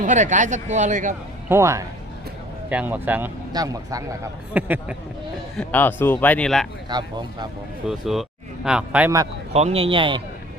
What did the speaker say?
ไม่ได้ขายสักตัวเลยครับ ห้วยจ้างหมักสัง จ้างหมักสังแหละครับ เอาสู้ไปนี่ละ ครับผมครับผม สู้ๆอ้าวไผมักของใหญ่